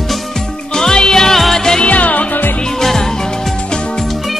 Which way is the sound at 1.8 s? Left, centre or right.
Left.